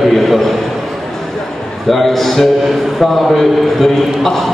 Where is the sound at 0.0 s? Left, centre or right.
Centre.